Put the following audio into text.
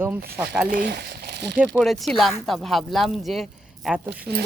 একদম সকালেই উঠে পড়েছিলাম, তা ভাবলাম যে এত সুন্দর।